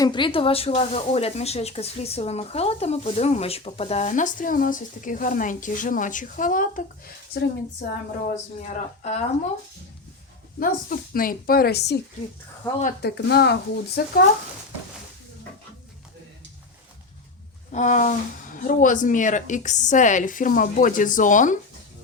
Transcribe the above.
Всім привіт, до вашої уваги огляд мішечка з флісовими халатами. Подивимося, що попадає настрій. У нас ось такий гарненький жіночий халатик з ремінцем розміру М. Наступний пересікріт халатик на гудзиках. Розмір XL, фірма Bodyzone.